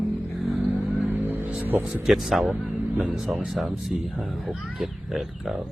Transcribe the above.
16 17 เสา 1 2 3 4 5 6 7 8 9